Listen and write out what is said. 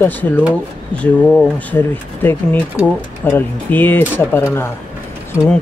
Se lo llevó a un service técnico para limpieza, para nada. Según